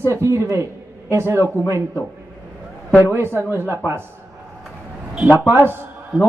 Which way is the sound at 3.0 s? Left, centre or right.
Right.